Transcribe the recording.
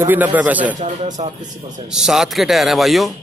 भी 90 पैसे। 7 के टायर हैं भाइयों।